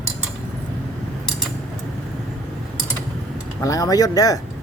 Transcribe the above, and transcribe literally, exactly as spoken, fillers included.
วันหลังเอามาย่นเด้อ